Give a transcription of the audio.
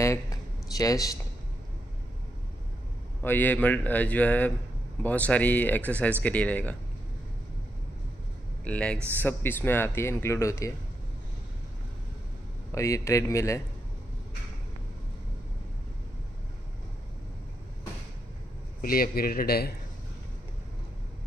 Back, chest और ये जो है बहुत सारी एक्सरसाइज के लिए रहेगा। लेग्स सब इसमें आती है, इंक्लूड होती है। और ये ट्रेडमिल है, फुली अपग्रेडेड है।